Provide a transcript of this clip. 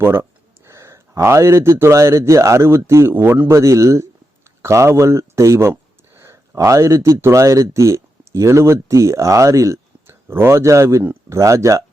போகிறோம். 1969இல் காவல் தெய்வம், 1976இல் ரோஜாவின் ராஜா.